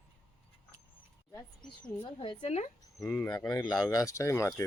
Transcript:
গাছ কি সুন্দর হয়েছে না? এখন এই লাউ গাছটাই মাটি।